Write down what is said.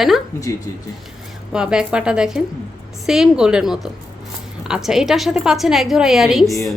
তাই না? জি জি জি। বা ব্যাক পাটা দেখেন, সেম গোল্ডের মতো। আচ্ছা, এটার সাথে পাচ্ছেন এক জোড়া ইয়াররিংস।